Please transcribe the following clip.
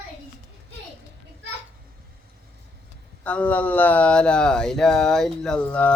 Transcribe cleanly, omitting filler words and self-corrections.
അല്ലല്ലാ ലാ ഇലാഹ ഇല്ലല്ലാ.